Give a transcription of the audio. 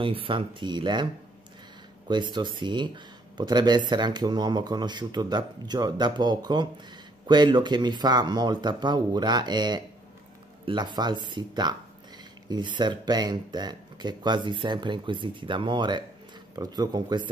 Infantile, questo sì, potrebbe essere anche un uomo conosciuto da poco. Quello che mi fa molta paura è la falsità, il serpente, che è quasi sempre in quesiti d'amore, soprattutto con queste.